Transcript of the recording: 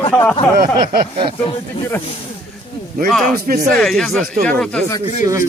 Ну і там спитайтесь за столом. Я рота закрив.